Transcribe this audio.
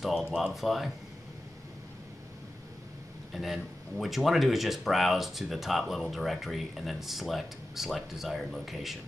Installed WildFly. And then what you want to do is just browse to the top level directory and then select desired location.